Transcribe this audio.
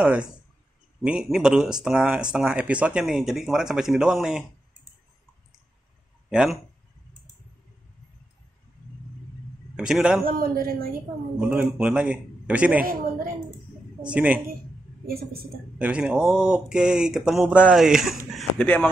Ini baru setengah episodenya nih. Jadi kemarin sampai sini doang nih. Ya kan? Sampai sini udah kan? Belum, mundurin lagi, Pak. Mundurin lagi. Sampai sini. Mundurin. Sini. Lagi. Ya, sampai situ. Sampai sini. Oke, ketemu Bray. Jadi emang